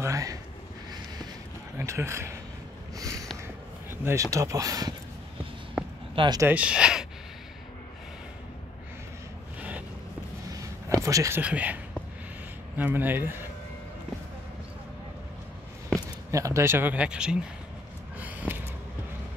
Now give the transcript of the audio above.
Rij. En terug. Deze trap af. Daar is deze. En voorzichtig weer naar beneden. Ja, deze heb ik ook het hek gezien.